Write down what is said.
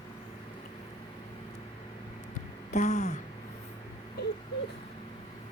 Ta.